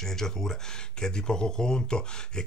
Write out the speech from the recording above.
Sceneggiatura che è di poco conto e